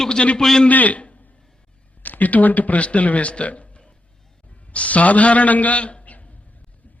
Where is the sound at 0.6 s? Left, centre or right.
Left.